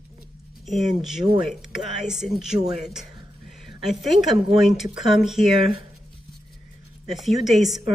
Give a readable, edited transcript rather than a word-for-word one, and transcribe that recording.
Enjoy it, guys, enjoy it. I think I'm going to come here a few days.